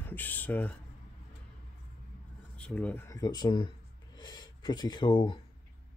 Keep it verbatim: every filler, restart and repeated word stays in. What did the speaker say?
Which is, uh, so look, we've got some pretty cool.